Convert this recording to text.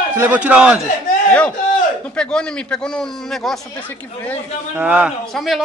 Você levou tiro aonde? Eu? Não pegou em mim, pegou no negócio, eu pensei que veio. Ah. Só melou.